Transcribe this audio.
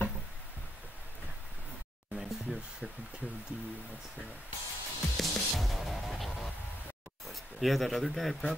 I feel freaking killed D, what's that? Yeah, that other guy probably.